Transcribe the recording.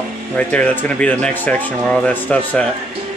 Right there, that's going to be the next section where all that stuff's at.